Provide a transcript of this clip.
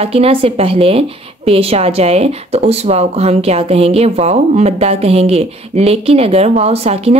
साकिना से पहले पेश आ जाए तो उस वाव को हम क्या कहेंगे? वाव मद्दा कहेंगे। लेकिन अगर वाव साकिना